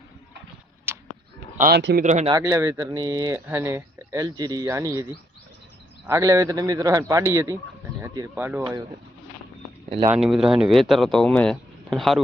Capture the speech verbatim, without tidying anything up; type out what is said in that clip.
આનાથી મિત્રો હે ને આગલા વેતરની હે એલચીરી આની હતી. આગલા વેતરની મિત્રો હે ને પાડી હતી અને અત્યારે પાડો આવ્યો છે. એટલે આની મિત્રો હે ને વેતર તો અમે સારું.